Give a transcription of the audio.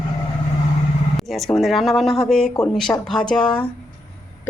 আজকে আমাদের রান্না বান্না হবে কলমি শাক ভাজা।